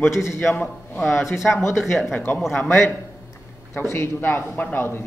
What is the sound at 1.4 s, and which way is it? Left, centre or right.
Speech, left.